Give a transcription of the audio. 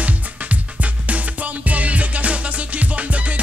Pom pom, les cachottes à ceux qui vendent de.